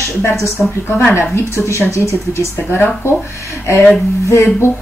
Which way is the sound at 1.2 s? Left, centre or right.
Left.